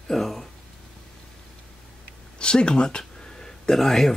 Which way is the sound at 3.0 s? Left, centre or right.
Centre.